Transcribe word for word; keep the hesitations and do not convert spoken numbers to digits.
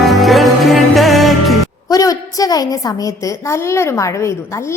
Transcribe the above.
കേൾക്കേണ്ടേ. ഒരു ഉച്ച കഴിഞ്ഞ സമയത്ത് നല്ലൊരു മഴ പെയ്തു. നല്ല.